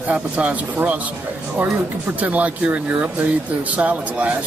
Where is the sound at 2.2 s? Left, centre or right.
Right.